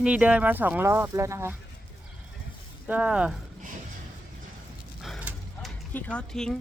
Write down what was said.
นี่เดินมาสองรอบแล้วนะคะ ก็ ที่เขาทิ้ง